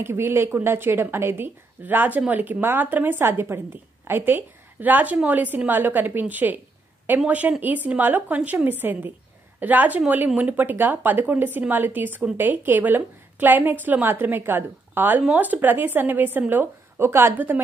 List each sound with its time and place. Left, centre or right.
0.0 s speech: right